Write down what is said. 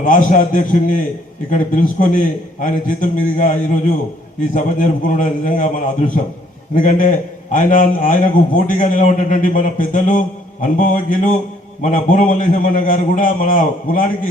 రాష్ట్ర అధ్యక్షుడిని ఇక్కడ పిలుచుకొని ఆయన చేతుల మీదుగా ఈరోజు ఈ సభ జరుపుకోవడం నిజంగా మన అదృష్టం. ఎందుకంటే ఆయనకు పోటీగా నిలబడ్డటువంటి మన పెద్దలు, అనుభవజ్ఞులు మన బూర మల్లేశమన్న గారు కూడా మన కులానికి.